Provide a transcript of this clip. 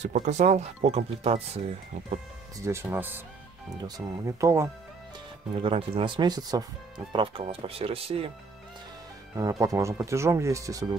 Показал по комплектации. Вот здесь у нас идет сама магнитола. У нее гарантия 12 месяцев. Отправка у нас по всей России. Оплата ложным платежом есть. Если